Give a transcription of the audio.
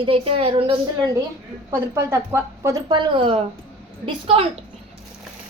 ఇదైతే 200 అండి, 10 రూపాయలు తక్కువ, 10 రూపాయలు డిస్కౌంట్.